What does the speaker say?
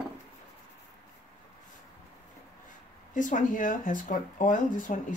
This one here has got oil. This one is